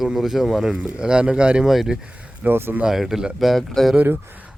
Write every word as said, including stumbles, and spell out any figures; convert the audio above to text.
തൊണ്ണൂറ് ശതമാനം ഉണ്ട്. കാരണം കാര്യമായിട്ട് ലോസ് ഒന്നും ആയിട്ടില്ല. ബാക്ക് ടയർ ഒരു.